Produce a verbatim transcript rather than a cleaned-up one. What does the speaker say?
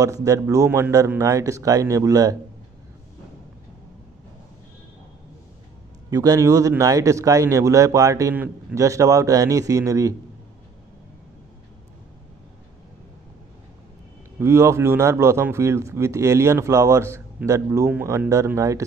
That bloom under night sky nebulae. You can use night sky nebulae part in just about any scenery. View of lunar blossom fields with alien flowers that bloom under night.